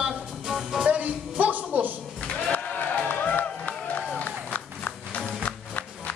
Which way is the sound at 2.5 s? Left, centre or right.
Left.